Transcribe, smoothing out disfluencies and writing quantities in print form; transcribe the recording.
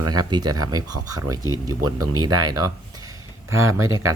นะครับที่จะทำให้พอพารวยยืนอยู่บนตรงนี้ได้เนาะ ถ้าไม่ได้การ